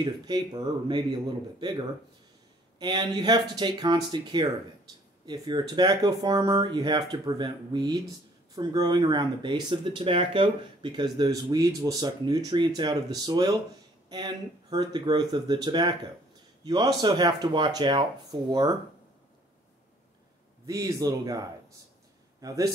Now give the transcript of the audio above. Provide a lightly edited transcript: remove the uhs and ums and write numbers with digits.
Of paper, or maybe a little bit bigger, and you have to take constant care of it. If you're a tobacco farmer, you have to prevent weeds from growing around the base of the tobacco because those weeds will suck nutrients out of the soil and hurt the growth of the tobacco. You also have to watch out for these little guys. Now this